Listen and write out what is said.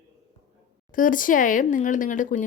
തീർച്ചയായും നിങ്ങൾ നിങ്ങളുടെ കുഞ്ഞു.